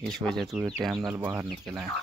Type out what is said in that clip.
اس وجہ توں ایہہ ٹائم نال باہر نکل آئے۔